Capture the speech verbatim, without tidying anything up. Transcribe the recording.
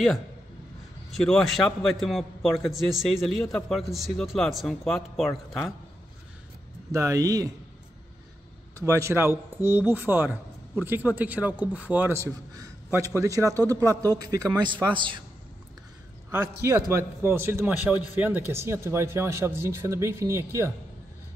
Ó. Tirou a chapa, vai ter uma porca dezesseis ali e outra porca dezesseis do outro lado. São quatro porcas, tá? Daí, tu vai tirar o cubo fora. Por que que vai ter que tirar o cubo fora, Silvio? Pode poder tirar todo o platô, que fica mais fácil. Aqui, ó, tu vai, com o auxílio de uma chave de fenda aqui assim, ó, tu vai enfiar uma chavezinha de fenda bem fininha aqui, ó.